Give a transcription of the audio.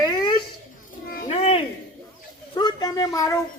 નહીં. શું તમે મારું?